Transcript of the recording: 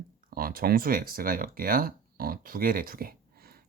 정수 x가 몇 개야? 두 개래, 두 개.